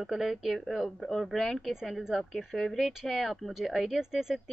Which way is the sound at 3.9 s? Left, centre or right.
Centre.